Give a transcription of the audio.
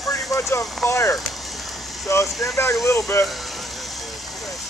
Pretty much on fire. So stand back a little bit.